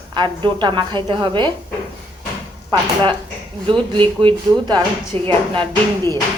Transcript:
আর ডোটা মাখাইতে হবে পাতলা দুধ, লিকুইড দুধ আর হচ্ছে গিয়ে আপনার ডিম দিয়ে।